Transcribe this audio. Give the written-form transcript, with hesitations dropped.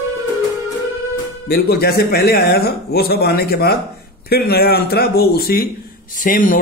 बिल्कुल जैसे पहले आया था वो सब आने के बाद फिर नया अंतरा वो उसी सेम नोट।